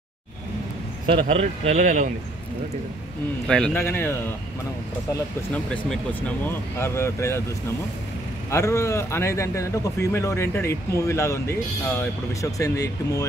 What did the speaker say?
Sir, her trailer ఎలా ఉంది? Trailer. ఇందాకనే మనం ప్రసాద్కి వచ్చినాం, ప్రెస్ మీట్కి వచ్చినాము, హర్ ట్రైలర్ చూసినాము. హర్ అనేది అంటే ఒక female oriented hit movie లాగా ఉంది. ఇప్పుడు విశ్వక్సేన్ హిట్ మూవీ.